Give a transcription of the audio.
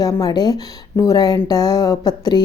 ಮಾಡಿ 108 ಪತ್ರಿ.